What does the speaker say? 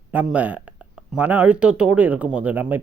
நம்ம மன அழுத்தத்தோடு இருக்கும்போது நம்மை